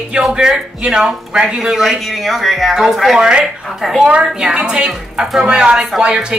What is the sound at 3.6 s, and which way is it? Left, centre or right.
Speech, centre.